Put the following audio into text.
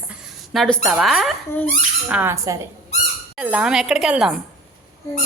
నడుస్తావా? సరే, వెళ్దాం. ఎక్కడికి వెళ్దాం?